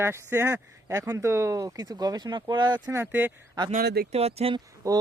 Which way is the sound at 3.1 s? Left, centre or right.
Right.